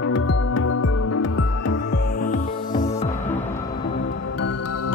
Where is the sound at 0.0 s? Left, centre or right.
Left.